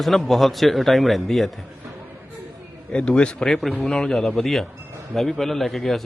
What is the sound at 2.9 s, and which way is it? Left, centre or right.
Speech, centre.